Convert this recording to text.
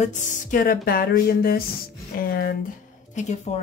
Let's get a battery in this and take it for